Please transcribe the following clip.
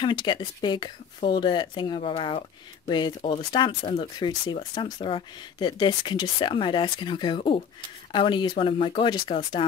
Having to get this big folder thingamabob out with all the stamps and look through to see what stamps there are, that this can just sit on my desk and I'll go, oh, I want to use one of my Gorjuss Girl stamps.